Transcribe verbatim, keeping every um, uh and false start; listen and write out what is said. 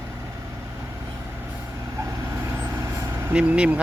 นิ่มๆครับ